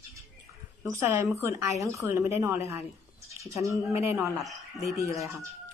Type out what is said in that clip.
ลูกชายเมื่อคืนไอทั้งคืนเลยไม่ได้นอนเลยค่ะ ฉันไม่ได้นอนหลับดีๆเลยค่ะ